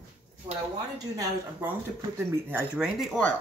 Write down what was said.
What I want to do now is I'm going to put the meat in. I drain the oil.